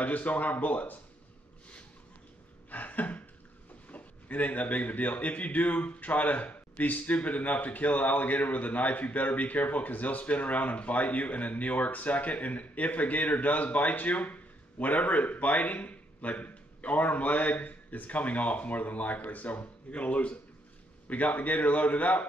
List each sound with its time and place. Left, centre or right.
0.0 s a man's voice: left
2.7 s a sound: left
3.9 s a man's voice: left